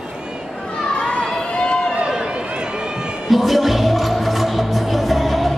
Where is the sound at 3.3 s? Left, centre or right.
Centre.